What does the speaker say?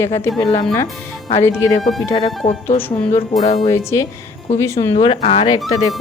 দেখাতে পারলাম না। আর এদিকে দেখো পিঠাটা কত সুন্দর পোড়া হয়েছে, খুবই সুন্দর। আর একটা দেখো।